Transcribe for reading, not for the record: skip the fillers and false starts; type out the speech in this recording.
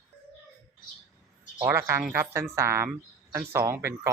หอระฆังครับชั้น 3 ชั้น 2 เป็นก